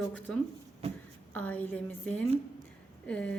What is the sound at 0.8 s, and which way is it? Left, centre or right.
Speech, right.